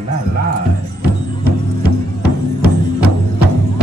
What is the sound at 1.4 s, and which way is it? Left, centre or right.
Music, right.